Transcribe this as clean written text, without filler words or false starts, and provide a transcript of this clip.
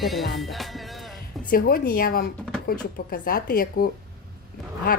Нідерландах. Сьогодні я вам хочу показати, яку гарну